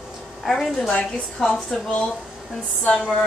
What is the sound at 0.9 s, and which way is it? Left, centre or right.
A woman's voice, left.